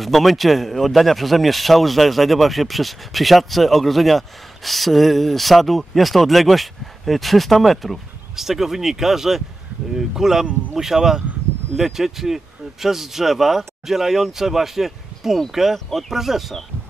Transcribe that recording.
W momencie oddania przeze mnie strzału znajdował się przy siatce ogrodzenia sadu. Jest to odległość 300 metrów. Z tego wynika, że kula musiała lecieć przez drzewa oddzielające właśnie półkę od prezesa.